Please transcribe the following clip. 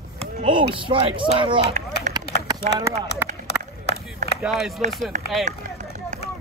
Oh, strike. Sign her up. Sign her up. Guys, listen. Hey.